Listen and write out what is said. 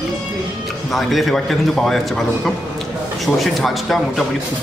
নারকেলের ফ্লেভারটা কিন্তু পাওয়া যাচ্ছে ভালো মতো। সর্ষের ঝাঁঝটা মোটামুটি খুব।